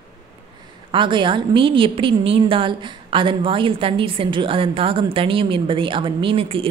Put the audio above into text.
ஆகையால் மீன் எப்படி நீந்தால் அதன் வாயில் தண்ணீர் சென்று அதன் தாகம் தணியும் என்பதை அவன் மீனுக்கு.